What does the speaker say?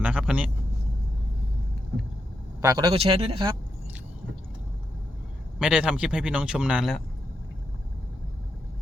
นะครับคันนี้ ฝากกดไลค์กดแชร์ด้วยนะครับ ไม่ได้ทำคลิปให้พี่น้องชมนานแล้ว